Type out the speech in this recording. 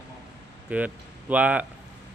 เกิดว่า